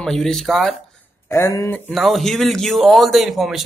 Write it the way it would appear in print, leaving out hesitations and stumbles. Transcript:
Mayuresh car, and now he will give all the information.